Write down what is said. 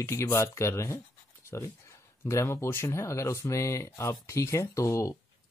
की बात कर रहे हैं, sorry grammar portion है, अगर उसमें आप ठीक है तो।